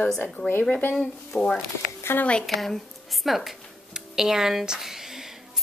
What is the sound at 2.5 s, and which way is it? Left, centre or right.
A woman's voice, centre.